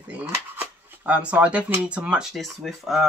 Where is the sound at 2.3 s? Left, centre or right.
Centre.